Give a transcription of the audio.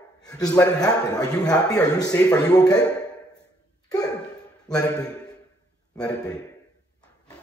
Just let it happen. Are you happy? Are you safe? Are you okay? Good. Let it be. Let it be.